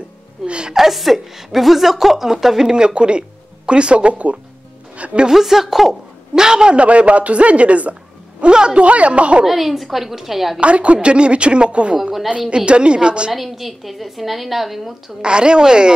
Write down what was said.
Ese bivuze ko mutava indimwe kuri sogokuru? Bivuze ko n'abana bawe batuzengereza? Mwaduhaye amahoro. Nari nzi ko ari gutya yabikora. Ariko ibyo ni ibiki urimo kuvuga? Ibyo ni ibiki? Ntabwo nari mbyiteze, sinari nabimutumye. Arewe.